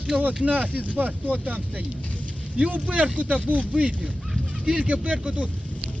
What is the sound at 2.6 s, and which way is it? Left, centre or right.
Speech, right.